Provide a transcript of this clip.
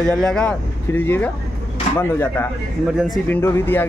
जल जाएगा, फिर दीजिएगा बंद हो जाता है। इमरजेंसी विंडो भी दिया।